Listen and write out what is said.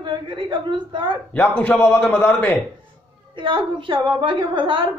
नगरी कब्रिस्तान। याकूब शाह बाबा के मजार पे। याकूब शाह बाबा के मजार।